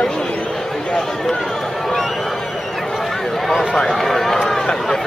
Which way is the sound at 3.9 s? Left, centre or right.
Centre.